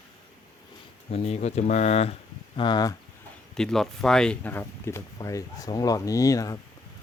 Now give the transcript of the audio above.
วันนี้ก็จะมา ติดหลอดไฟนะครับ ติดหลอดไฟ2หลอดนี้นะครับ